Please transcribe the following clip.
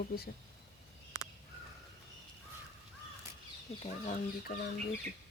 ते काय वांगी का वांगी होती.